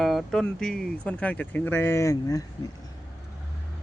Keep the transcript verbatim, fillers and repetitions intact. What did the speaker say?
ต้นที่ค่อนข้างจะแข็งแรงนะนี่